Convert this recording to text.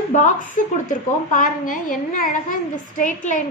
Box கொடுத்துருக்கோம் பாருங்க, என்ன அழகாக இந்த ஸ்ட்ரெயிட் லைன்.